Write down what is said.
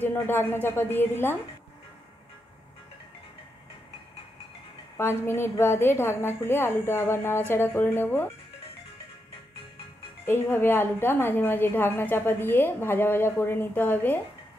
জন্য ঢাকনা চাপা দিয়ে দিলাম। 5 মিনিট বাদে ঢাকনা খুলে আলুটা আবার নাড়াচাড়া করে নেব। এইভাবে আলুটা মাঝে মাঝে ঢাকনা চাপা দিয়ে ভাজা ভাজা করে নিতে হবে।